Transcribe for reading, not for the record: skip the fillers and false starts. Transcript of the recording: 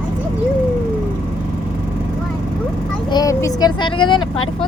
ఏ biscuit సరిగా పడిపో.